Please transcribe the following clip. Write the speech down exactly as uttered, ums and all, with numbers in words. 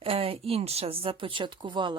Інша започаткувала.